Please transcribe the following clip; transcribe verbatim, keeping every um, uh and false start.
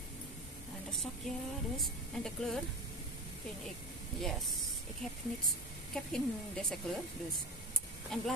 En de zakje dus. En de kleur vind ik, yes. Ik heb niets, ik heb geen deze kleur, dus. En.